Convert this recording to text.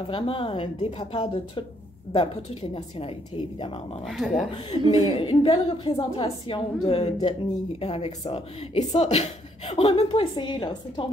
Vraiment des papas de toutes, ben pas toutes les nationalités évidemment, on en a trois, mais une belle représentation d'ethnie avec ça. Et ça, on n'a même pas essayé là, c'est tombé.